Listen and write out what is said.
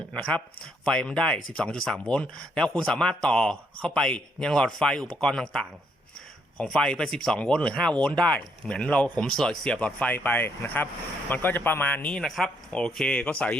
นะครับ ไฟมันได้ 12.3 โวลต์ แล้วคุณสามารถต่อเข้าไปยังหลอดไฟอุปกรณ์ต่างๆ ของไฟไป 12 โวลต์หรือ 5 โวลต์ได้ เหมือนเราผมเสียบหลอดไฟไปนะครับ มันก็จะประมาณนี้นะครับ โอเค ก็ใส่